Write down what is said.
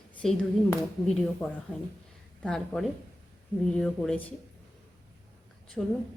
সেই দুদিন ভিডিও করা হয়নি, তারপরে ভিডিও করেছি। চলুন।